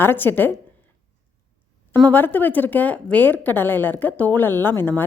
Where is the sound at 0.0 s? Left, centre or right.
Left.